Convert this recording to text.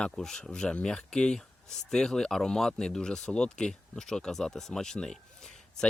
М'якуш вже м'який, стиглий, ароматний, дуже солодкий, ну що казати, смачний. Це